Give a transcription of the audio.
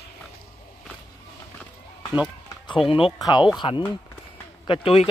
นกคงนกเขาขัน กระจุย